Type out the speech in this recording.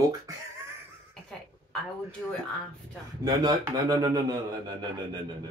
Okay, I will do it after. No, no, no, no, no, no, no, no, no, no, no, no, no.